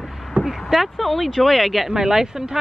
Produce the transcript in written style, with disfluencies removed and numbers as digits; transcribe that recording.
That's the only joy I get in my life sometimes.